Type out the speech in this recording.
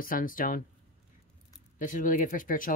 Sunstone. This is really good for spiritual.